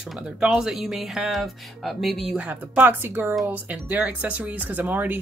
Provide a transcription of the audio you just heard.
From other dolls that you may have. Maybe you have the Boxy Girls and their accessories, because I'm already